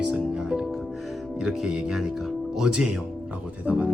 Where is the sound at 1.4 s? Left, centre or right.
Centre.